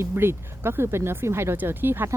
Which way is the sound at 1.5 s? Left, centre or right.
Right.